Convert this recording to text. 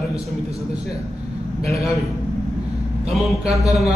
ಆರೋಗ್ಯ ಸಮಿತಿ ಸದಸ್ಯ, ಬೆಳಗಾವಿ. ತಮ್ಮ ಮುಖಾಂತರ.